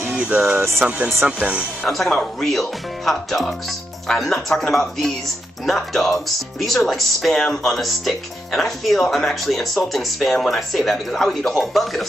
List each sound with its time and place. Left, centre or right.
0.1 s a sound: centre
0.8 s speech: centre
1.9 s speech: centre